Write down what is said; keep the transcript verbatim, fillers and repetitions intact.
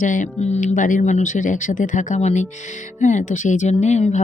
যায় বাড়ির মানুষের একসাথে থাকা মানে। হ্যাঁ, তো সেই জন্যে আমি।